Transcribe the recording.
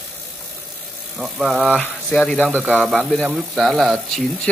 Đó, và xe thì đang được bán bên em mức giá là 9 triệu.